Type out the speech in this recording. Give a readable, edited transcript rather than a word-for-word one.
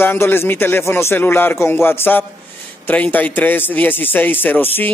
Dándoles mi teléfono celular con WhatsApp 33 16 05.